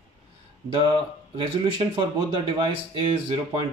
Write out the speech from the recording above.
The resolution for both the device is 0.